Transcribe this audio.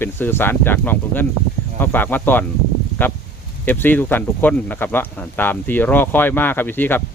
เป็นสื่อสารจากน้องถุงเงินมาฝากมาตอนกับ FC ทุกท่านทุกคนนะครับเนาะตามที่รอคอยมาครับพี่ซีครับ